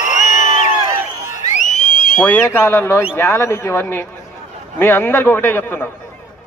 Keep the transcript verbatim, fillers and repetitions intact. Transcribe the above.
పోయే కాలంలో యాల నీకు ఇవన్నీ. మీ అందరికి ఒకటే చెప్తున్నా.